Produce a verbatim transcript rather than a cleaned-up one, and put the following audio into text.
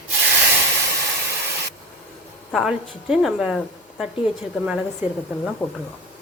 தாளிச்சிட்டு நம்ம தட்டி வச்சுருக்க மிளகு சீரகத்தெல்லாம் போட்டுடலாம்.